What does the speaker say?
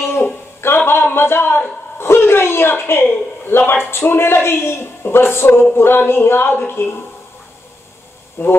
कांपा मजार, खुल गई आंखें, लपट छूने लगी बरसों पुरानी आग की। वो।